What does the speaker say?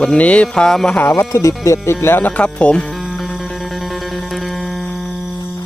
วันนี้พามาหาวัตถุดิบเด็ดอีกแล้วนะครับผม